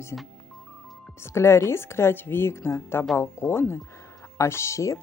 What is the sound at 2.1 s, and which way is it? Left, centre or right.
Speech, left.